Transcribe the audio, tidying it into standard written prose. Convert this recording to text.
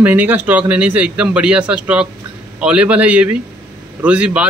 महीने का स्टॉक रहने से एकदम बढ़िया सा स्टॉक अवेलेबल है। ये भी रोज़ी बार।